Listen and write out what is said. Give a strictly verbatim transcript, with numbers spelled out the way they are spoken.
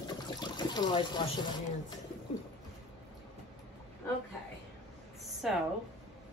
I'm always washing my hands. Okay, so.